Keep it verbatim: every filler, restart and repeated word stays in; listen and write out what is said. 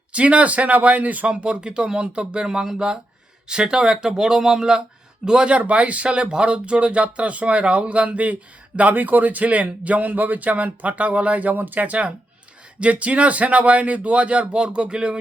চীনা সেনাবাহিনী সম্পর্কিত মন্তব্যের মামলা, সেটাও একটা বড় মামলা। দু হাজার বাইশ সালে ভারত জোড়ো যাত্রার সময় রাহুল গান্ধী দাবি করেছিলেন, যেমনভাবে চেয়ারম্যান ফাটা গলায় যেমন চেঁচান, যে চীনা সেনাবাহিনী দু হাজার বর্গ কিলোমিটার।